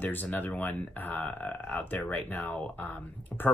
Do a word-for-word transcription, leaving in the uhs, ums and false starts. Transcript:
There's another one uh, out there right now, um,